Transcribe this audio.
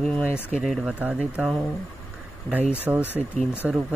मैं इसके रेट बता देता हूँ, 250 से 300 रुपये।